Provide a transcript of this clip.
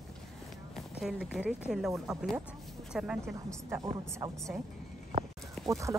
كاين ال gris، كاين اللون الأبيض، الثمن ديالهم 6.99 اورو. ودخلوا.